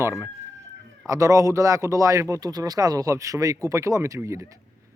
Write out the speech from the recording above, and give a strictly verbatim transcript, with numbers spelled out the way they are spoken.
Норми. А дорогу далеко долаєш, бо тут розказував хлопці, що ви і купа кілометрів їдете.